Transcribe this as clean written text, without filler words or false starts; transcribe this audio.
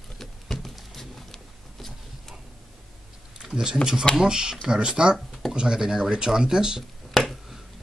Desenchufamos, claro está, cosa que tenía que haber hecho antes.